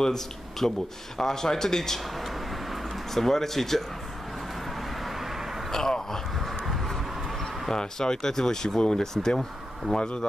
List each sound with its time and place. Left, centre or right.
0.0 s speech: centre
2.2 s a sound: centre
5.0 s vehicle: centre
5.7 s speech: centre
6.6 s a sound: centre
7.7 s speech: centre